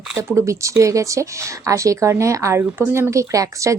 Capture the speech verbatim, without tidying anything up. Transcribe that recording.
পুরো বিচ্ছিরি হয়ে গেছে। আর সেই কারণে আর রূপম যে আমাকে ক্র্যাক্সটা।